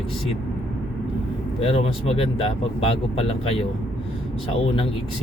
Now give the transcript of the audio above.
Exit. Pero mas maganda pag bago pa lang kayo, sa unang exit.